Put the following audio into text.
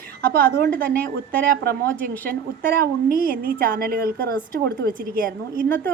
അപ്പോൾ അതുകൊണ്ട് തന്നെ ഉത്തര പ്രമോ ജംഗ്ഷൻ, ഉത്തര ഉണ്ണി എന്നീ ചാനലുകൾക്ക് റെസ്റ്റ് കൊടുത്തു വെച്ചിരിക്കുകയായിരുന്നു. ഇന്നത്തെ.